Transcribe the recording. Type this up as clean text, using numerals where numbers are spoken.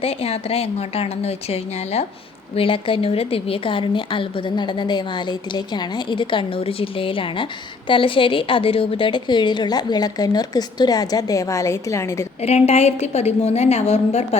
യാത്ര എങ്ങോട്ടാണെന്ന് വെച്ച് കഴിഞ്ഞാൽ വിളക്കന്നൂർ ദിവ്യകാരുണ്യ അത്ഭുതം നടന്ന ദേവാലയത്തിലേക്കാണ്. ഇത് കണ്ണൂർ ജില്ലയിലാണ്. തലശ്ശേരി അതിരൂപതയുടെ കീഴിലുള്ള വിളക്കന്നൂർ ക്രിസ്തുരാജ ദേവാലയത്തിലാണിത്. 2013 നവംബർ.